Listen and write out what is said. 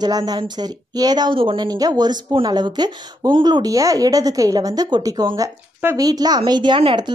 இருந்தாலும் சரி, ஏதாவது ஒன்று நீங்கள் ஒரு ஸ்பூன் அளவுக்கு உங்களுடைய இடது கையில் வந்து கொட்டிக்கோங்க. இப்போ வீட்டில் அமைதியான இடத்துல.